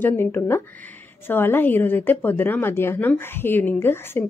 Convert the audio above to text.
తింటున్నా. సో అలా ఈరోజు అయితే పొద్దున, మధ్యాహ్నం, ఈవినింగ్.